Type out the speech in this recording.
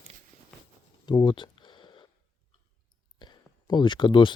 От. Паличка досить.